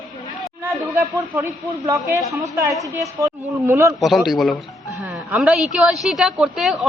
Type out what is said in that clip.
আমরা দুর্গাপুর ফরিদপুর ব্লকে সমস্ত আইসিডিএস মূল প্রথম থেকে বলো। হ্যাঁ, আমরা ইকেওয়াইসিটা করতে।